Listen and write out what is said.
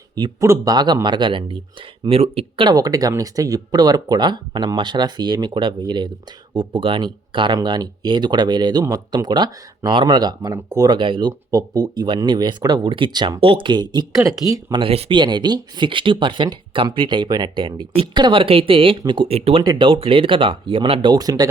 ఇప్పుడు బాగా మరగాలండి. మీరు ఇక్కడ ఒకటి గమనిస్తే ఇప్పటి వరకు కూడా మనం మసాలాస్ ఏమీ కూడా వేయలేదు. ఉప్పు కానీ కారం కానీ ఏది కూడా వేయలేదు. మొత్తం కూడా నార్మల్గా మనం కూరగాయలు, పప్పు ఇవన్నీ వేసి కూడా ఉడికిచ్చాము. ఓకే, ఇక్కడికి మన రెసిపీ అనేది 60% కంప్లీట్ అయిపోయినట్టే అండి. ఇక్కడ వరకు అయితే మీకు ఎటువంటి డౌట్ లేదు కదా? ఏమైనా డౌట్స్ ఉంటే